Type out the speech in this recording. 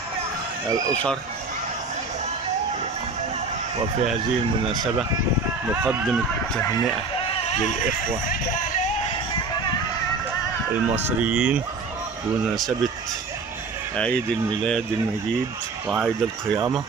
الأسر. وفي هذه المناسبة نقدم التهنئة للإخوة المصريين بمناسبة عيد الميلاد المجيد وعيد القيامة.